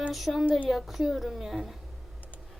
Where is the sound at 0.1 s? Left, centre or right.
Centre.